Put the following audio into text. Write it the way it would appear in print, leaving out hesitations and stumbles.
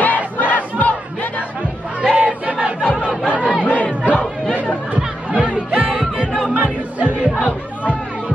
That's what I smoke, nigga. Dance in my nigga. Money can't get no money, silly hoe.